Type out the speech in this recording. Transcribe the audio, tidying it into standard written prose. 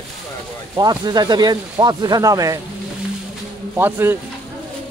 花枝在这边，花枝看到没？花枝。